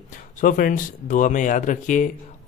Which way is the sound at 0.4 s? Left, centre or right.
Left.